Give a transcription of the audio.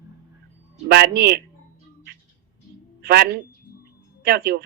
บาดนี้ ฝัน เจ้าสิ